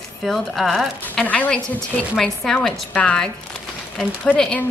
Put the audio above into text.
Filled up. And I like to take my sandwich bag and put it in.